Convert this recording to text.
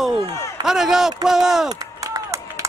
And a goal Plymouth!